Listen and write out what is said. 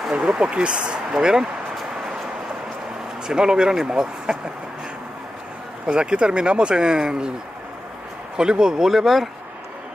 El grupo Kiss, ¿lo vieron? Si no lo vieron, ni modo. Pues aquí terminamos en Hollywood Boulevard.